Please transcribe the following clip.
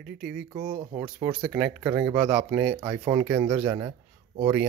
LED TV को hotspot से connect करने के बाद आपने आईफोन के अंदर जाना है और।